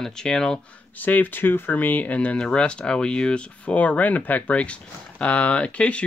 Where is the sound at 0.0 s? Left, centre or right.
Centre.